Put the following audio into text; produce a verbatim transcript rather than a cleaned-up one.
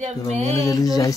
Pelo menos eles já